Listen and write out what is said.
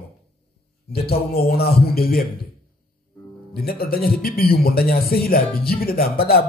Nde tawnoo wonaa huunde weeɓnde. Nde neɗɗo dañata ɓiɓɓe yumma, daña sehilaaɓe, jibinoɗaa, mbaɗa.